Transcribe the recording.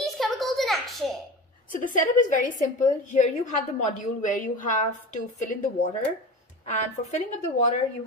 These chemicals in action. So the setup is very simple. Here you have the module where you have to fill in the water, and for filling up the water you